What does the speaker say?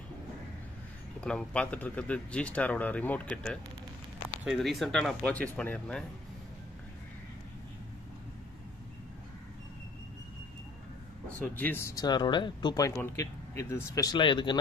இப்போ நம்ம பார்த்துட்டு இருக்கிறது ஜி ஸ்டாரோட ரிமோட் கிட்டு. ஸோ இது ரீசெண்டாக நான் பர்ச்சேஸ் பண்ணியிருந்தேன். So G ஸ்டாரோட 2.1 kit. இது ஸ்பெஷலாக எதுக்குன்னா,